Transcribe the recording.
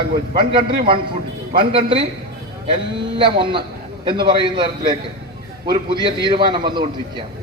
Language, one country one food, one country എല്ലാം ഒന്ന് എന്ന് പറയുന്ന തരത്തിലേക്ക് ഒരു പുതിയ തീരുമാനം വന്നുകൊണ്ടിരിക്കുകയാണ്.